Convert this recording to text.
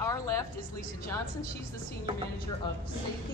Our left is Lisa Johnson. She's the Senior Manager of Safety.